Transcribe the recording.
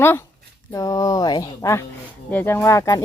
เนาะโดยไปเดี๋ยวจังว่ากัน